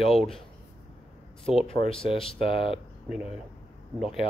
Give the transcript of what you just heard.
Old thought process that, you know, knock out.